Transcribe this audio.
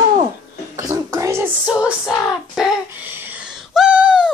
Cause I'm crazy suicide, bitch. Woo!